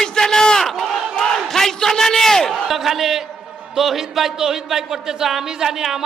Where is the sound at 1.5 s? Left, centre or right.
Centre.